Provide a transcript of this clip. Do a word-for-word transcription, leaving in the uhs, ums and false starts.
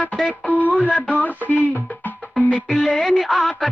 కూలదోసి మికిలేని ఆక.